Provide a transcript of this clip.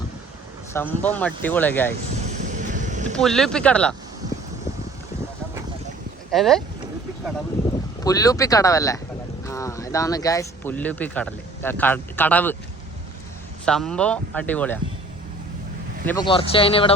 സംഭവം അടിപൊളി ഗായ്സ്. ഇത് പുല്ലൂപ്പി കടലാ. ഏത് പുല്ലൂപ്പി കടവല്ലേ? ആ, ഇതാണ് ഗായ്സ് പുല്ലൂപ്പി കടല് കടവ്. സംഭവം അടിപൊളിയാണ്. ഇനിയിപ്പോൾ കുറച്ച് കഴിഞ്ഞ് ഇവിടെ.